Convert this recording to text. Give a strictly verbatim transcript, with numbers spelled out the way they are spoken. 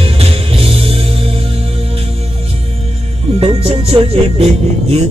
Bóng trăng trôi êm đềm như.